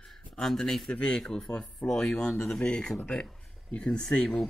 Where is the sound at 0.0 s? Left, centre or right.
Centre.